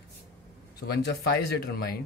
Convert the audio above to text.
So once the phi is determined,